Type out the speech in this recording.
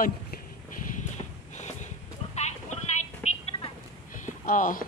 Oh.